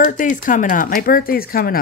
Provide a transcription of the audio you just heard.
Birthday's coming up. My birthday's coming up.